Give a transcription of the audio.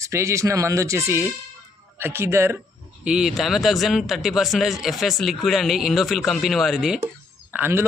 Spray చేసిన మందు వచ్చేసి అకిదర్ ఈ థైమెథాక్సిన్ 30% FS liquid అండి, ఇండోఫిల్ కంపెనీ వారిది. అందులో.